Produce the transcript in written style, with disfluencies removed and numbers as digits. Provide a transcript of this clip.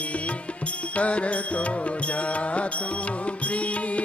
કરતો જા તું.